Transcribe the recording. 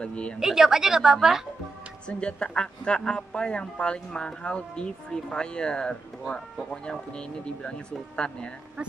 Lagi yang Jawab aja gak apa-apa. Senjata AK apa yang paling mahal di Free Fire? Wah, pokoknya yang punya ini dibilangnya sultan ya.